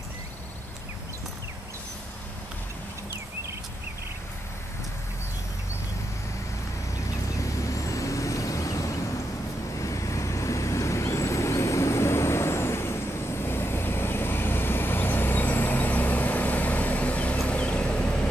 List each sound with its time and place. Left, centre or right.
7.3 s vehicle: left; by 18.2 s centre